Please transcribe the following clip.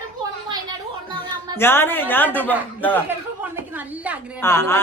ഞാൻ Dubai Gulf പോകണമെന്ന് നല്ല ആഗ്രഹം.